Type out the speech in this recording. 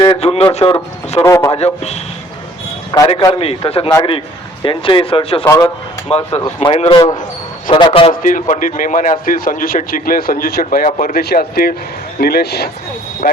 जुन्नर शहर सर्व भाजप कार्यकारिणी तसेच नागरिक यांचेही सहर्ष स्वागत. मग महेंद्र सदाकाळ असतील, पंडित मेमाने असतील, संजू शेठ चिखले, संजू शेठ भैया परदेशी असतील, निलेश.